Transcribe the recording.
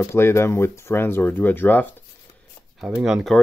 Play them with friends or do a draft. Having on card.